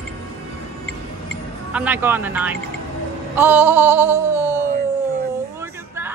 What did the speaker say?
I'm not going the 9. Oh, look at that.